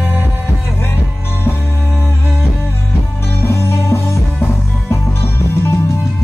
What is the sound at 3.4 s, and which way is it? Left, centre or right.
Music, left.